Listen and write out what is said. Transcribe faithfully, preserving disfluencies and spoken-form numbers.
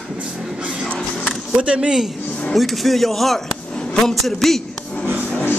What that mean? When you can feel your heart bumping to the beat.